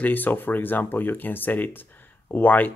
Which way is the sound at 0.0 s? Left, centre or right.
Left.